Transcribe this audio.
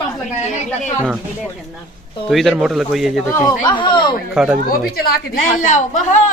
हाँ, तो इधर मोटर लगवाई है, ये देखें खाटा भी वो भी चला के।